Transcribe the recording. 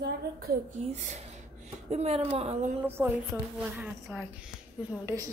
These are the cookies. We made them on aluminum foil so we won't have to like use no dishes.